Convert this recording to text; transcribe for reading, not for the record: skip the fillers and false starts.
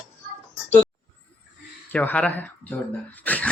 તો કેવા હારા હે? જોરદાર.